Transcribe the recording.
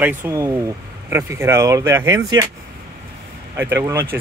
Trae su refrigerador de agencia. Ahí traigo un lonche.